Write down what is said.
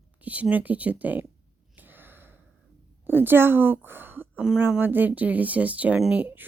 কিছু না কিছু দেয়। তো যা হোক, আমরা আমাদের ডিলিশিয়াস জার্নি।